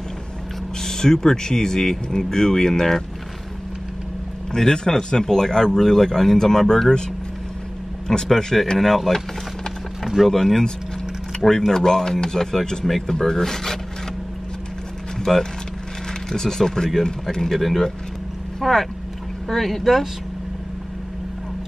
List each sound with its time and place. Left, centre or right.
0.8 s speech: centre
4.6 s speech: left
8.1 s speech: left
8.7 s speech: centre
10.2 s speech: centre
12.8 s speech: centre
15.1 s a sound: centre
16.3 s speech: centre
17.6 s speech: centre